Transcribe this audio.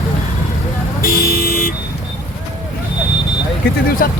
किती दिवसात?